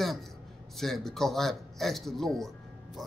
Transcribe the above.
Samuel, saying, Because I have asked the Lord for